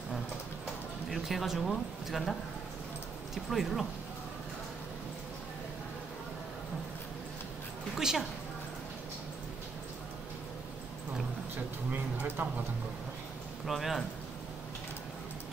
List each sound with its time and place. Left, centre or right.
1.1 s speech: centre
3.4 s speech: centre
7.9 s a woman's voice: centre
13.7 s speech: centre